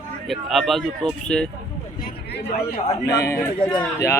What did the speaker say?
એક આ બાજુ ટોપ છે અને ત્યાં.